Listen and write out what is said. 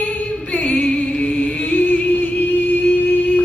Be.